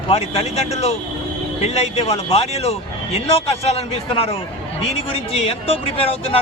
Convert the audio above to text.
వారి తల్లిదండ్రులు, పెళ్ళైతే వాళ్ళ భార్యలు ఎన్నో కష్టాలు అనిపిస్తున్నారు. దీని గురించి ఎంతో ప్రిపేర్ అవుతున్నారు.